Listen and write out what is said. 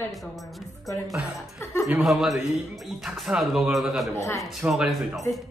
ると思います。これ見たら。今までたくさんある動画の中でも一番わかりやすいと。絶